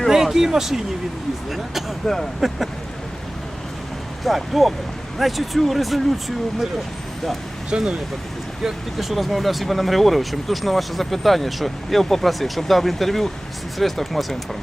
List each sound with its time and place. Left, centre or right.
0.1 s speech: centre
2.4 s speech: centre
4.2 s speech: centre
7.7 s speech: centre
8.6 s speech: centre